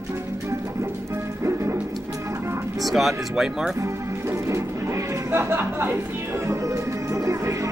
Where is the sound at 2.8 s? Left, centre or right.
Centre.